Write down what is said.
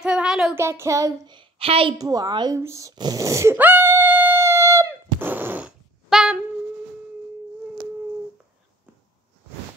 Hello, Gecko. Hey, bros. Bam! Bam!